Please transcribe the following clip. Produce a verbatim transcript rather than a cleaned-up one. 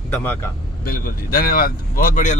धमाका। बिल्कुल जी, धन्यवाद, बहुत बढ़िया।